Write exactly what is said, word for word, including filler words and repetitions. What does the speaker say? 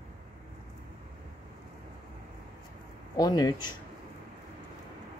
on üç.